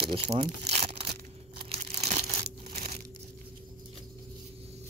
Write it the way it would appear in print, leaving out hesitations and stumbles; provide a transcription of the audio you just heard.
For this one.